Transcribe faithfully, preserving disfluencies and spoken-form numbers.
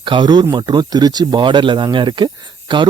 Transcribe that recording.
கரூர் மற்றும் திருச்சி பார்டரில் தாங்க இருக்குது. கரூர்.